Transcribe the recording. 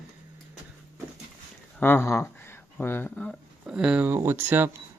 Ага. Оця.